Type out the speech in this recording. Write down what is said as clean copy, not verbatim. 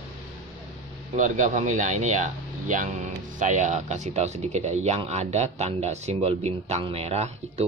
Keluarga family, nah ini ya yang saya kasih tahu sedikit ya, yang ada tanda simbol bintang merah itu.